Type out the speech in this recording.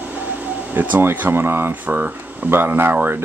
It's only coming on for about an hour a